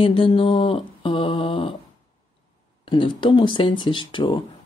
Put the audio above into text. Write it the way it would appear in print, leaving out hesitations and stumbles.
Знайдено не в тому сенсі, що